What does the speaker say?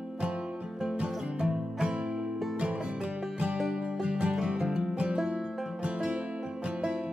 (no speech)